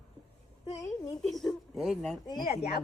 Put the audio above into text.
ಏಯ್, ning tin. Ei, nang, nang tin.